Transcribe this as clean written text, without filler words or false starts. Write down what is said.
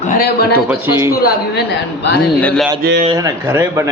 ઘરે બનાવ્યું તો સસ્તું લાગ્યું હે ને, અને બહાર એટલે આજે છે ને ઘરે બનાવી.